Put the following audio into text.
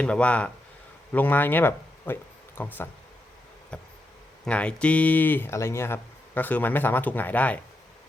แบบว่า ลงมาอย่างเงี้ยแบบเอ้ยกล้องสั่น แบบ หงายจี้อะไรเงี้ยครับ ก็คือมันไม่สามารถถูกหงายได้